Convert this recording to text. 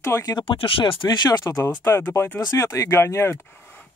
То какие-то путешествия, еще что-то. Ставят дополнительный свет и гоняют.